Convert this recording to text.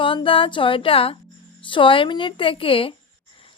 সন্ধ্যা 6টা 6 মিনিট থেকে।